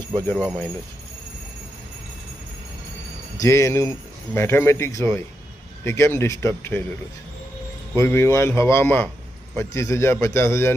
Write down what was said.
બગડવા માંડ્યું છે. જે એનું મેથેમેટિક્સ હોય તે કેમ ડિસ્ટર્બ થઈ રહ્યું છે? કોઈ વિમાન હવામાં 25,000, 50,000.